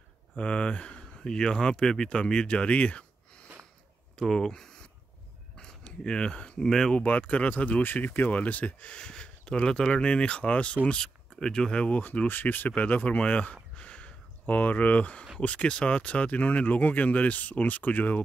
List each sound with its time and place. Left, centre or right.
0.4 s speech: left
4.2 s speech: centre
7.0 s speech: left
7.8 s speech: left
10.9 s speech: centre
12.3 s speech: left
13.7 s a sound: left
15.4 s speech: left